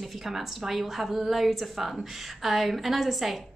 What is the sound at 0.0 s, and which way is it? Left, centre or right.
A woman's voice, centre.